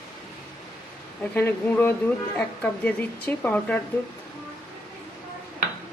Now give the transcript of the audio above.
এখানে গুঁড়ো দুধ 1 কাপ দিয়ে দিচ্ছি, পাউডার দুধ।